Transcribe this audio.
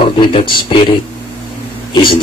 With that spirit is.